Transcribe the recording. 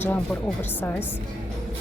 Джемпер оверсайз.